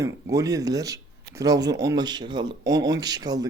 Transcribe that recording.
Gol yediler. Trabzon 10 dakika kaldı. 10 kişi kaldı.